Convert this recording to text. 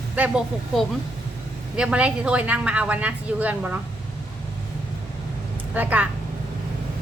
แต่บ่ขม เดี๋ยวมื้อแลงสิโทรให้นางมาเอา ว่านางสิอยู่เฮือนบ่เนาะ แล้วกะ